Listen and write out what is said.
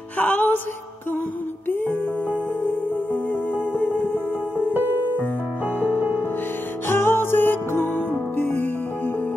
How's it gonna be? How's it gonna be?